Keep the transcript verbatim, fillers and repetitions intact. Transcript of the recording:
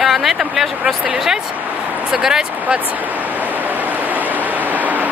А на этом пляже просто лежать, загорать, купаться.